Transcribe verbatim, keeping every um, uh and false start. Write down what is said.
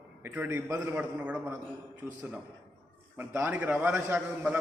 ఎటువంటి ఇబ్బందులు పడుతున్నా కూడా మనకు చూస్తున్నాం. మరి దానికి రవాణా శాఖ మళ్ళీ.